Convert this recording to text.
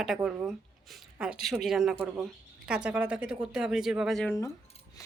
বাটা করব আর একটা সবজি রান্না করব। কাঁচা কলা তোকে তো করতে হবে রিজুর বাবার জন্য।